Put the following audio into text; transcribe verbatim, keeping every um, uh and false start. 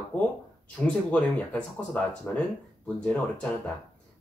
나왔고 중세국어 내용 약간 섞어서 나왔지만은 문제는 어렵지 않았다.